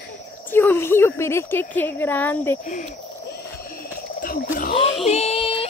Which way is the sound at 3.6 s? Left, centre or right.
Left.